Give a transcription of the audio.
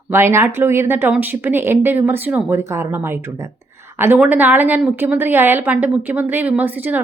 വയനാട്ടിൽ ഉയരുന്ന ടൗൺഷിപ്പിന് എന്റെ വിമർശനവും ഒരു കാരണമായിട്ടുണ്ട്. അതുകൊണ്ട് നാളെ ഞാൻ മുഖ്യമന്ത്രിയായാൽ പണ്ട് മുഖ്യമന്ത്രിയെ വിമർശിച്ചു.